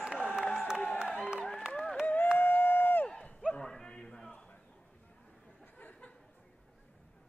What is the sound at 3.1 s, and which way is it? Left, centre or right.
Run, left.